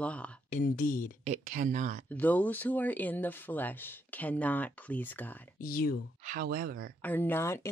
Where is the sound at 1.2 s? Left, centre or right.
Right.